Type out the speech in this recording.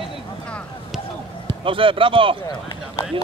Dobrze, brawo!